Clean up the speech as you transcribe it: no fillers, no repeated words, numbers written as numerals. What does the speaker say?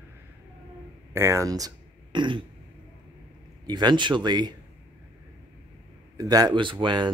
And eventually, that was when